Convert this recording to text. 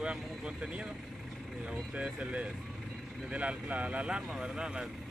Subamos un contenido, a ustedes se les dé la alarma, ¿verdad?